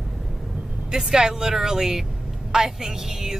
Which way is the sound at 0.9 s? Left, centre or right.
Centre.